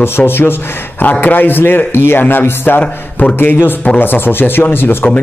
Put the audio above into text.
Socios, a Chrysler y a Navistar, porque ellos, por las asociaciones y los convenios